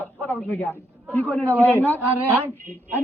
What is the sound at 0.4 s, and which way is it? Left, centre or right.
A man's voice, left.